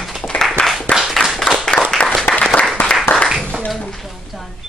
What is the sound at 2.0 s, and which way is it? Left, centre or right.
Applause, left.